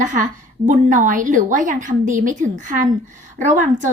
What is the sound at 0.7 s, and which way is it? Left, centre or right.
A woman's voice, right.